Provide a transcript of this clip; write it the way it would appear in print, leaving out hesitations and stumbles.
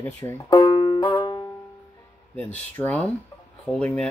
String. Then strum, holding that.